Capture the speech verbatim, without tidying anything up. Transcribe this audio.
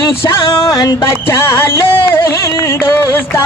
शान बचा लो हिंदुस्तान।